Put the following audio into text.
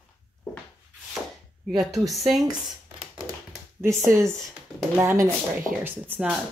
You got two sinks. This is laminate right here, so it's not